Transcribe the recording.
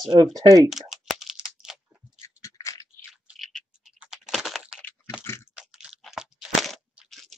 Of tape.